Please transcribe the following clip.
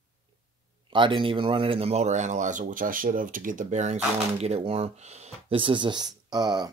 I didn't even run it in the motor analyzer, which I should have to get the bearings warm and get it warm. This is a